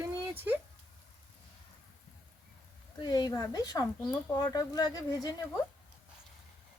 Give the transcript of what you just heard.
নিয়েছি। তো এইভাবে সম্পূর্ণ পরোটাগুলো আগে ভেজে নেব।